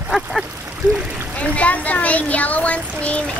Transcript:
And then the big yellow one's name